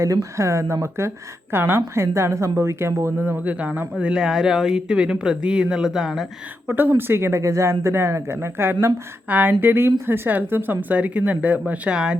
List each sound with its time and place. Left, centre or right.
0.0 s a woman's voice: right; by 6.2 s centre
6.7 s a woman's voice: right; by 12.1 s centre